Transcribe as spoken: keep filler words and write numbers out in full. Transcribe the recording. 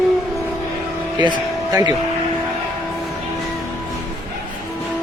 ঠিক আছে, thank you.